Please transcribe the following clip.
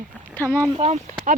Tamam. Tamam.